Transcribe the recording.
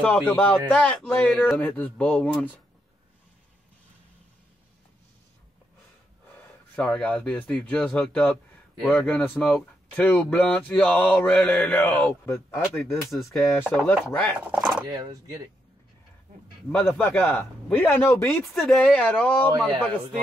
Talk about that later. Let me hit this bowl once. Sorry guys, BS Steve just hooked up. Yeah. We're gonna smoke two blunts, you already know. But I think this is cash, so let's wrap. Yeah, let's get it. Motherfucker, we got no beats today at all. Oh, motherfucker yeah, Steve.